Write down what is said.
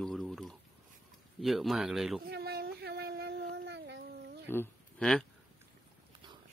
ดู ดู ดู เยอะมากเลยลูก ทำไมมันนู้นมันอย่างนี้ ฮะ